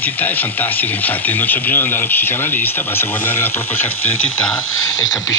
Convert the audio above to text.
È fantastica, infatti, non c'è bisogno di andare allo psicanalista, basta guardare la propria carta d'identità e capisci.